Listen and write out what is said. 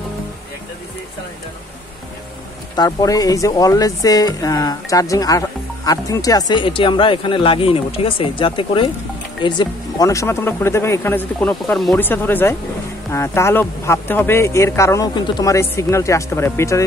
তারপরে এই যে ওয়্যারলেস যে চার্জিং আর্থিংটি আছে এটি আমরা এখানে লাগিয়ে নেব, ঠিক আছে, যাতে করে এর যে অনেক সময় তোমরা খুলে দেবে এখানে যদি কোনো প্রকার মরিচা ধরে যায় তাহলেও ভাবতে হবে এর কারণেও কিন্তু তোমার এই সিগন্যালটি আসতে পারে। ব্যাটারি।